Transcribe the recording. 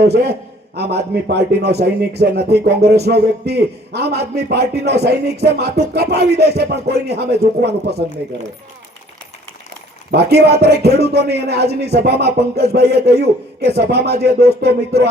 છે. આમ આદમી પાર્ટીનો સૈનિક છે, નથી કોંગ્રેસનો વ્યક્તિ. આમ આદમી પાર્ટીનો સૈનિક છે, માથું કપાવી દેશે પણ કોઈની સામે ઝૂકવાનું પસંદ નહીં કરે. બાકી વાત રહી ખેડૂતોની, અને આજની સભામાં પંકજભાઈએ કહ્યું કે સભામાં જે દોસ્તો મિત્રો.